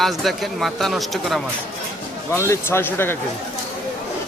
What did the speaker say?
মাছ দেখেন, মাথা নষ্ট করা মাছ, অনলি 600 টাকা কেজি।